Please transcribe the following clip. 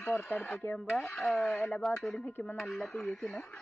പുറത്തടുപ്പൊക്കെ ആകുമ്പോൾ എല്ലാ ഭാഗത്തോടും വെക്കുമ്പോൾ നല്ല തീയൊക്കെയാണ്.